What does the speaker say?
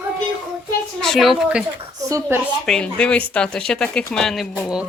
Шльопки. Супер стиль. Дивись, тато, ще таких в мене не було.